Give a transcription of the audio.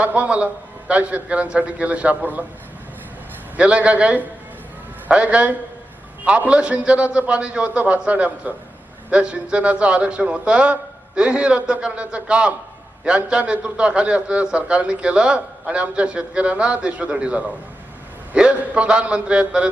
दाखवा मला काय शेतकऱ्यांसाठी केलं. शहापूरला केलंय का काही? आहे काय? आपलं सिंचनाचं पाणी जे होतं भातसा डॅमचं, त्या सिंचनाचं आरक्षण होतं, तेही रद्द करण्याचं काम यांच्या नेतृत्वाखाली असलेल्या सरकारने केलं आणि आमच्या शेतकऱ्यांना देशोधडीला लावलं. हेच प्रधानमंत्री आहेत नरेंद्र.